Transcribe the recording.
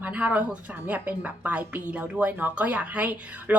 2563 เนี่ยเป็นแบบปลายปีแล้วด้วยเนาะก็อยากให้ล